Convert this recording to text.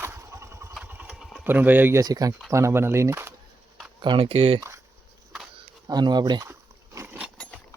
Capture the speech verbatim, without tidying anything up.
પરણભાઈ આવી ગયા છે કાંઈક પાના બાના લઈને, કારણ કે આનું આપણે.